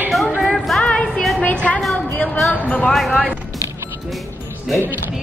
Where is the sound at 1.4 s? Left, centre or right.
Left.